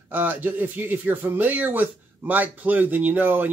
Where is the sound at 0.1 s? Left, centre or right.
Right.